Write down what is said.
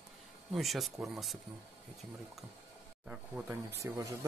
Ну и сейчас корма сыпну этим рыбкам. Так, вот они все в ожидании.